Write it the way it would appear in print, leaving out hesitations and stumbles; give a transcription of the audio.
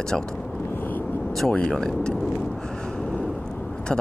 ちゃうと。超いいよねっていう。ただ。